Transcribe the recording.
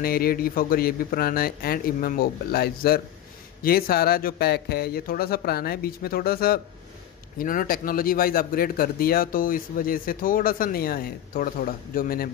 Area defogger ये भी पुराना है, एंड इमोबिलाइजर, ये सारा जो पैक है ये थोड़ा सा पुराना है, बीच में थोड़ा सा इन्होंने technology wise upgrade कर दिया तो इस वजह से थोड़ा सा नया है, थोड़ा थोड़ा जो मैंने।